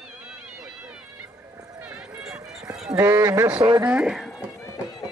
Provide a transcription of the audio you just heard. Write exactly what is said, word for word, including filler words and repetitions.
جی مس ہوئی جی۔